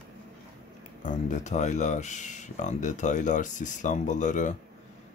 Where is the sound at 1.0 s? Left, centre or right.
Left.